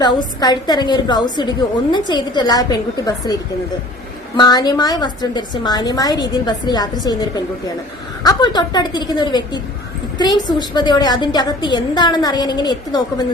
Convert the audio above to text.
Blouse കഴുത്തിറങ്ങിയ ഒരു blouse ഇടുകയോ ഒന്നും ചെയ്തിട്ടല്ല ആ പെൺകുട്ടി ബസ്സിലിരിക്കുന്നത്. മാന്യമായ വസ്ത്രം ധരിച്ച് മാന്യമായ രീതിയിൽ ബസ്സിൽ യാത്ര ചെയ്യുന്ന ഒരു പെൺകുട്ടിയാണ്. അപ്പോൾ തൊട്ടടുത്തിരിക്കുന്ന ഒരു വ്യക്തി ഇത്രയും സൂക്ഷ്മതയോടെ അതിന്റെ അകത്ത് എന്താണെന്ന് അറിയാൻ ഇങ്ങനെ എത്തി നോക്കുമെന്ന്.